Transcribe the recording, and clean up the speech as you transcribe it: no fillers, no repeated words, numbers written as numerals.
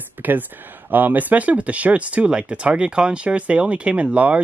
Because especially with the shirts too, like the TargetCon shirts, they only came in large.